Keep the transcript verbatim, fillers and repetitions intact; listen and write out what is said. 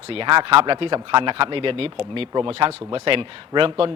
สี่ห้า ครับ และที่สำคัญนะครับ ในเดือนนี้ผมมีโปรโมชั่น ศูนย์เปอร์เซ็นต์เริ่มต้น